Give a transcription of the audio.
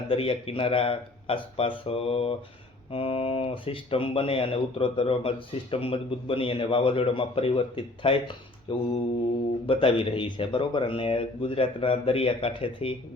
દરિયા કિનારા આસપાસ સિસ્ટમ બને અને ઉત્તરોત્તર સિસ્ટમ મજબૂત બની અને વાવાઝોડામાં પરિવર્તિત થાય એવું બતાવી રહી છે, બરાબર. અને ગુજરાતના દરિયાકાંઠેથી.